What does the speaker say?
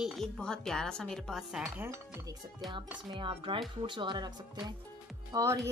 एक बहुत प्यारा सा मेरे पास सेट है, ये देख सकते हैं आप। इसमें आप ड्राई फ्रूट्स वगैरह रख सकते हैं और ये।